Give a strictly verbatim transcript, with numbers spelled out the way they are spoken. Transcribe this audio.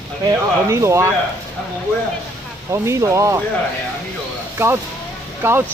哎，红尼罗啊，红尼罗，高高。